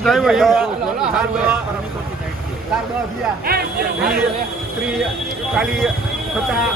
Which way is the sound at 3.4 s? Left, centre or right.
Right.